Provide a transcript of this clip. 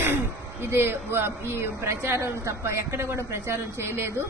ఇది ఈ ప్రచారం తప్ప ఎక్కడ కూడా ప్రచారం చేయలేదు.